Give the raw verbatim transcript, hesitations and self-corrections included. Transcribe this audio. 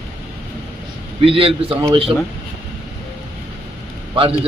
BJLP సమావేశం భారతీయ.